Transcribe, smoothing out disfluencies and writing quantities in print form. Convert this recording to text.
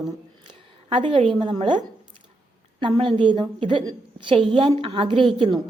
അത് കഴിയുമ്പോൾ നമ്മൾ എന്ത് ചെയ്യുന്നു? ഇത് ചെയ്യാൻ ആഗ്രഹിക്കുന്നു.